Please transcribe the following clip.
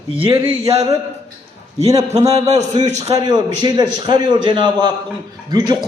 Yeri yarıp yine pınarlar suyu çıkarıyor, bir şeyler çıkarıyor Cenab-ı Hakk'ın gücü.